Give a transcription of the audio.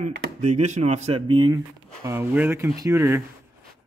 The ignition offset being where the computer